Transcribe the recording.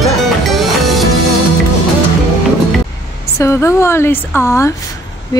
So the wall is off. We